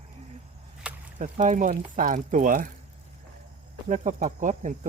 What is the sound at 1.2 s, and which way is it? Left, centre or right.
Speech, right.